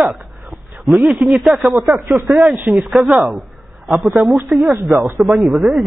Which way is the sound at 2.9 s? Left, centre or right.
Centre.